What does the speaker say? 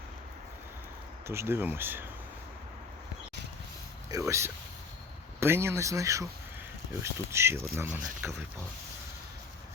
Тож дивимось. І ось пені не знайшов. І ось тут ще одна монетка випала.